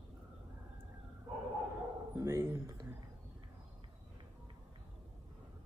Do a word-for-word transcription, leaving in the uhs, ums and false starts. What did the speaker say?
Vem.